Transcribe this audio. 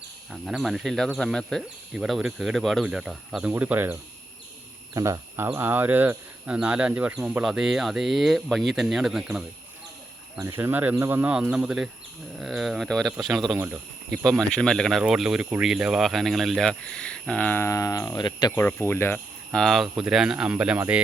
അങ്ങനെ മനുഷ്യനില്ലാത്ത സമയത്ത് ഇവിടെ ഒരു കേടുപാടുമില്ല കേട്ടോ. അതും കൂടി പറയാലോ. കണ്ട ആ ഒരു 4-5 വർഷം മുമ്പുള്ള അതേ ഭംഗി തന്നെയാണ് ഇത് നിൽക്കുന്നത്. മനുഷ്യന്മാർ എന്ന് വന്നോ അന്ന് മുതൽ മറ്റേ ഓരോ പ്രശ്നങ്ങൾ തുടങ്ങുമല്ലോ. ഇപ്പം മനുഷ്യന്മാരില്ല. കാരണം റോഡിൽ ഒരു കുഴിയില്ല, വാഹനങ്ങളില്ല, ഒരൊറ്റ കുഴപ്പമില്ല. ആ കുതിരാൻ അമ്പലം അതേ.